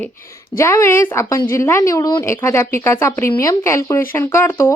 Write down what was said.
ज्या वेळेस आपण जिल्हा निवडून एखाद्या पिकाचा प्रीमियम कॅल्क्युलेशन करतो.